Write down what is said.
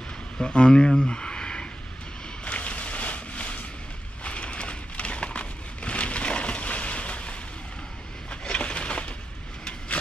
The onion.